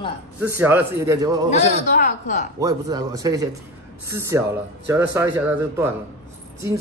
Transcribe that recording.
是小了，是有点久。能有多少克？我也不知道，我称一下，是小了，小了烧一下它就断了。金。